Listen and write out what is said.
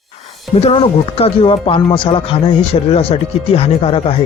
मित्रांनो, गुटखा किंवा पान मसाला खाणं हे शरीरासाठी किती हानिकारक आहे.